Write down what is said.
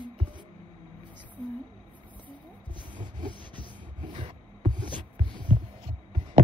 Just like that.